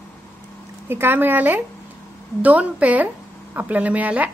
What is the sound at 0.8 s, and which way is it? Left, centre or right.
A woman's voice, right.